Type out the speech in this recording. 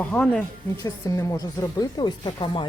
Погане, нічого з цим не можу зробити. Ось така.